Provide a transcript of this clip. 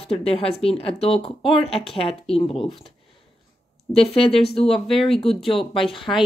After there has been a dog or a cat involved. The feathers do a very good job by hiding.